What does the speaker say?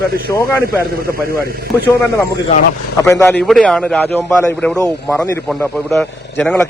Show കാണിപ്പായിരുന്നു ഇവിടുത്തെ പരിപാടി. Show തന്നെ നമുക്ക് കാണാം. അപ്പൊ എന്തായാലും ഇവിടെയാണ് രാജവെമ്പാല, ഇവിടെ എവിടെയോ മറഞ്ഞിരിപ്പുണ്ട്. അപ്പൊ ഇവിടെ ജനങ്ങളൊക്കെ.